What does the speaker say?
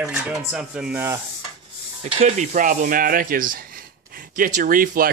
Whenever you're doing something that could be problematic, is get your reflex.